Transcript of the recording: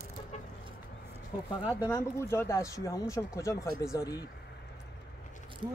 خب فقط به من بگو جا دستشویی حمومشو کجا می‌خوای بذاری؟